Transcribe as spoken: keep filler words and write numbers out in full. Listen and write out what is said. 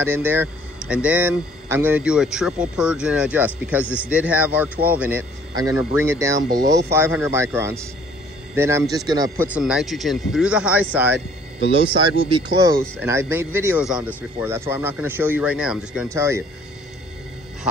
In there. And then I'm gonna do a triple purge and adjust because this did have R twelve in it. I'm gonna bring it down below five hundred microns. Then I'm just gonna put some nitrogen through the high side. The low side will be closed, and I've made videos on this before. That's why I'm not gonna show you right now. I'm just gonna tell you.